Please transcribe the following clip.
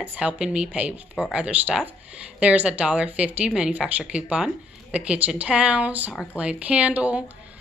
Helping me pay for other stuff. There's a $1.50 manufacturer coupon. The kitchen towels, our Glade candle.